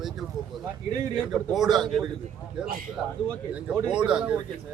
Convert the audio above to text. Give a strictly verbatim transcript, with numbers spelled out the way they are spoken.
Vehicle போக போகுது. இடையூறு எங்க போர்டு அங்க இருக்குது, கேளுங்க சார். அது ஓகே. எங்க போர்டு அங்க இருக்குது.